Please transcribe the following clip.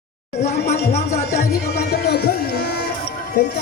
ความมันความสะใจที่กำลังจะเกิดขึ้น เป็น